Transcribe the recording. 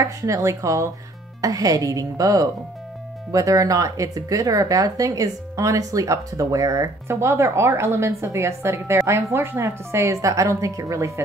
Affectionately call a head-eating bow. Whether or not it's a good or a bad thing is honestly up to the wearer. So while there are elements of the aesthetic there, I unfortunately have to say is that I don't think it really fits.